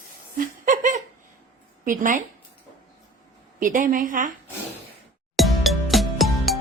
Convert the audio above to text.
ปิดไหม ปิดได้ไหมคะ